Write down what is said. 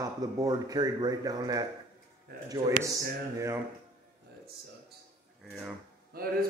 Top of the board carried right down that joist. Yeah. Yeah. That sucks. Yeah. Well, it is.